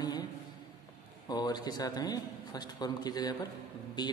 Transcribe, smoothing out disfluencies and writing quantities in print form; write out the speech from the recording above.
है और इसके साथ में फर्स्ट फॉर्म की जगह पर बी।